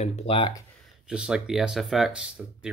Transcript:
And black, just like the SFX, the